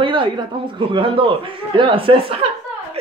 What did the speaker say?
Mira, mira, estamos jugando. Mira, César.